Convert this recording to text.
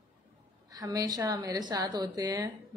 हमेशा मेरे साथ होते हैं।